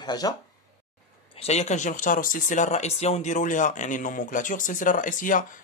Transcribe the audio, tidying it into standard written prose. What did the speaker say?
حاجة حتى هي كنجيو نختاروا السلسلة الرئيسية ونديروا ليها يعني ال nomenclature. السلسلة الرئيسية.